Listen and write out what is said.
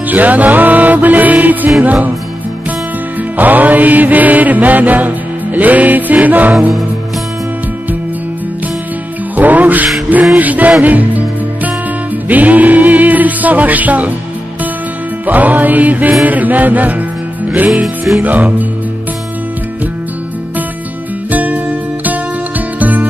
Cənab leytenant, ay ver mənə leytenant. Xoş müjdəli bir savaşdan pay ver mənə leytenant.